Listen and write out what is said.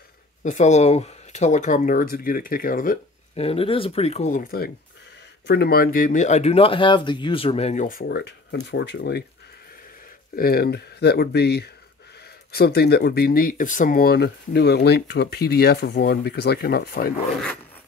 The fellow telecom nerds would get a kick out of it, and it is a pretty cool little thing. A friend of mine gave me. I do not have the user manual for it, unfortunately, and that would be something that would be neat if someone knew a link to a PDF of one, because I cannot find one.